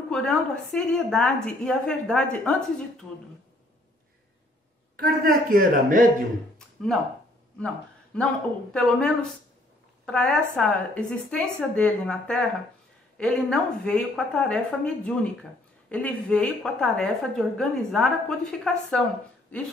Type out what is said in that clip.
Procurando a seriedade e a verdade antes de tudo. Kardec era médium? Não, não, não, pelo menos para essa existência dele na Terra, ele não veio com a tarefa mediúnica. Ele veio com a tarefa de organizar a codificação. Isso.